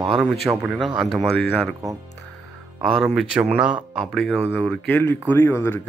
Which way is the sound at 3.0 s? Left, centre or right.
Centre.